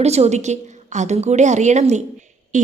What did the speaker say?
ചോദിക്ക്, അതും കൂടെ അറിയണം നീ.